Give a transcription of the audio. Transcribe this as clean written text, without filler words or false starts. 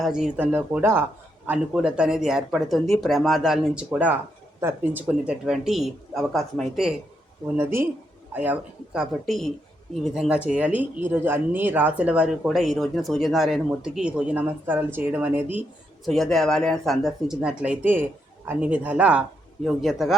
జీవితంలో కూడా అనుకూలత అనేది ఏర్పడుతుంది. ప్రమాదాల నుంచి కూడా తప్పించుకునేటటువంటి అవకాశం అయితే ఉన్నది. కాబట్టి ఈ విధంగా చేయాలి. ఈరోజు అన్ని రాశుల వారు కూడా ఈ రోజున సూర్యనారాయణ మూర్తికి సూర్య నమస్కారాలు చేయడం అనేది, సూర్య దేవాలయాన్ని సందర్శించినట్లయితే అన్ని విధాల యోగ్యతగా.